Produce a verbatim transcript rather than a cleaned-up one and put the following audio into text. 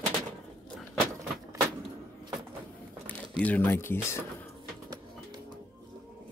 These are Nikes.